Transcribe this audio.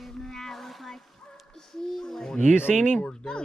You seen him?